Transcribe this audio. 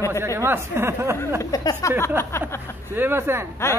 申し上げます。すいません。はい。